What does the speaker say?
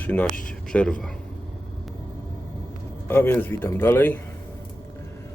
13, przerwa. A więc witam dalej.